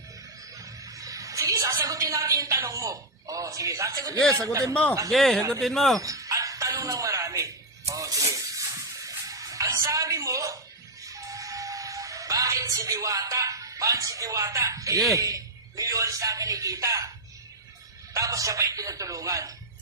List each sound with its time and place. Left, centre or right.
0.6 s a sound: right
4.4 s speech: right
4.7 s speech: centre
5.1 s speech: centre
5.4 s speech: right
5.6 s speech: centre
6.0 s a sound: right
7.9 s snake: right
9.0 s music: right
15.1 s a man's voice: right
18.1 s a man's voice: right